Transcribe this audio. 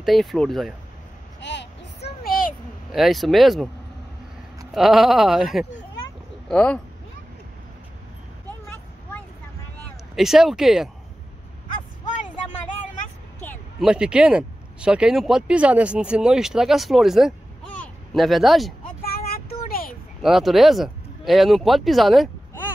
Tem flores aí. É, isso mesmo. É isso mesmo? Ah, ó. Tem mais flores amarelas. Isso é o quê? As flores amarelas mais pequenas. Mais pequena? Só que aí não pode pisar, né? Senão estraga as flores, né? É. Não é verdade? É da natureza. Da natureza? É, não pode pisar, né? É.